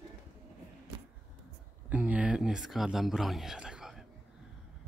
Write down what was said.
Nie składam broni, że tak powiem.